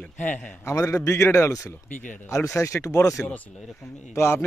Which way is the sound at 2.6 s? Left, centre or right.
Left.